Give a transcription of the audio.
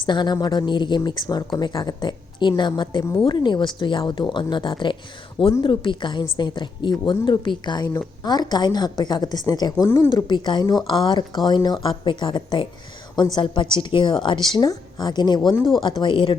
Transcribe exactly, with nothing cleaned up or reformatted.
ಸ್ನಾನ ಮಾಡೋ ನೀರಿಗೆ ಮಿಕ್ಸ್ ಮಾಡ್ಕೊಬೇಕಾಗತ್ತೆ. ಇನ್ನು ಮತ್ತೆ ಮೂರನೇ ವಸ್ತು ಯಾವುದು ಅನ್ನೋದಾದರೆ ಒಂದು ರೂಪಿ ಕಾಯಿನ್ ಸ್ನೇಹಿತರೆ. ಈ ಒಂದು ರೂಪಿ ಕಾಯಿನು ಆರು ಕಾಯಿನ್ ಹಾಕಬೇಕಾಗತ್ತೆ ಸ್ನೇಹಿತರೆ. ಒಂದೊಂದು ರೂಪಿ ಕಾಯಿನು ಆರು ಕಾಯಿನು ಹಾಕಬೇಕಾಗತ್ತೆ. ಒಂದು ಸ್ವಲ್ಪ ಚಿಟಿಕೆ ಅರಿಶಿನ, ಹಾಗೆಯೇ ಒಂದು ಅಥವಾ ಎರಡು.